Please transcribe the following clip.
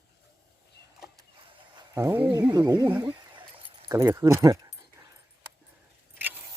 เอ้า โอ้โห ก็เลยจะขึ้น